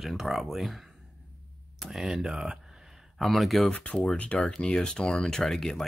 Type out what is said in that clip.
Probably. And I'm going to go towards Dark Neostorm and try to get